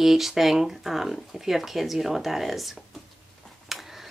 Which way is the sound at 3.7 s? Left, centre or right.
Centre.